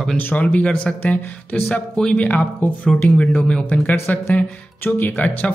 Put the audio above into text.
आप इंस्टॉल भी कर सकते हैं। तो इससे आप कोई भी ऐप को फ्लोटिंग विंडो में ओपन कर सकते हैं, जो कि एक अच्छा